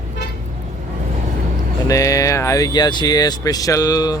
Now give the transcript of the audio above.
અને આવી ગયા છીએ સ્પેશિયલ.